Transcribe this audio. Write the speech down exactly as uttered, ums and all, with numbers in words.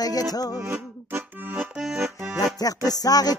Ghetto. La terre peut s'arrêter.